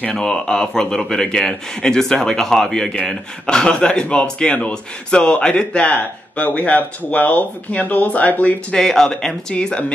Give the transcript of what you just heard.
Channel for a little bit again, and just to have like a hobby again that involves candles. So I did that, but we have 12 candles, I believe, today of Emptees.